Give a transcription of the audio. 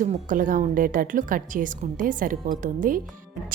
ముక్కలుగా ఉండేటట్లు కట్ చేసుకుంటే సరిపోతుంది.